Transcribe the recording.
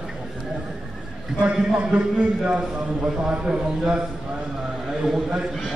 C'est pas qu'une marque de pneus, Midas, hein, le réparateur dans Midas, c'est quand même un héros grec qui